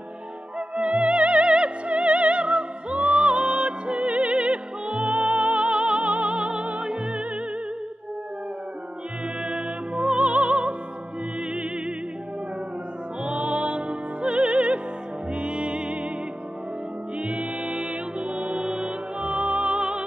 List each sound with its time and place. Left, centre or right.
0.6 s music: right
9.4 s music: right
13.2 s music: right
17.2 s music: right